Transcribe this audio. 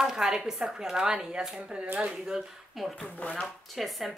Mancare questa qui alla vaniglia, sempre della Lidl, molto buona. C'è sempre.